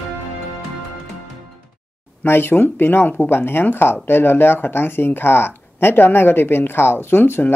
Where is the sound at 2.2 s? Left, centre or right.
Left.